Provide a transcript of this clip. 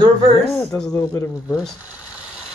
The reverse. Yeah, it does a little bit of reverse.